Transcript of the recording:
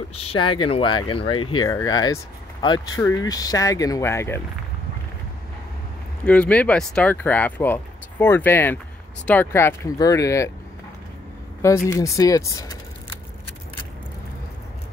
Shaggin' wagon right here, guys. A true shaggin' wagon. It was made by Starcraft. Well, it's a Ford van. Starcraft converted it. But as you can see, it's